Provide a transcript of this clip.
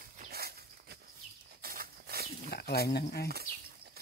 ដាក់កន្លែងហ្នឹងឯង។